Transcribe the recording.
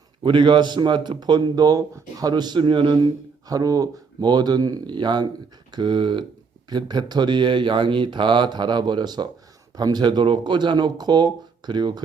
우리가 스마트폰도 하루 쓰면은 하루 모든 양, 그 배터리의 양이 다 닳아버려서 밤새도록 꽂아놓고 그리고.